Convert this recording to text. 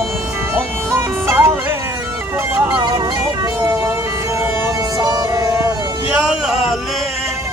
Omzum sağır, kulağım olsun sağır. Yaralı.